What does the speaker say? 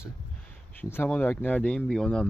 Şimdi tam olarak neredeyim bir onu.